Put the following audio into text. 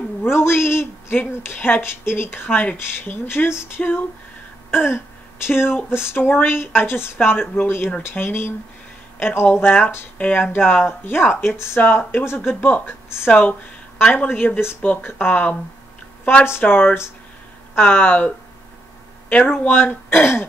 Really didn't catch any kind of changes to the story. I just found it really entertaining and all that. And yeah, it was a good book. So I'm going to give this book 5 stars. Everyone